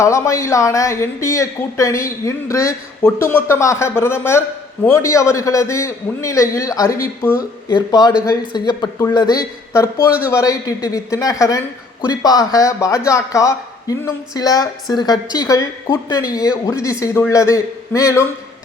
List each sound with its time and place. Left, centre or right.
0.0 s speech: centre